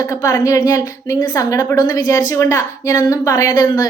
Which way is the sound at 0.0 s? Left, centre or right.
Left.